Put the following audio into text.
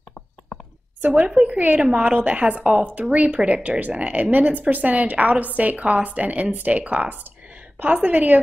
So what if we create a model that has all three predictors in it: admittance percentage, out-of-state cost, and in-state cost? Pause the video.